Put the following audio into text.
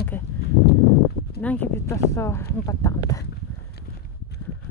Neanche piuttosto impattante.